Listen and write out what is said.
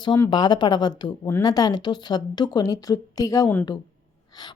బాధపడవద్దు. ఉన్నదానితో సర్దుకొని తృప్తిగా ఉండు.